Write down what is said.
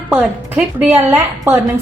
เปิดคลิปเรียนและเปิดหนัง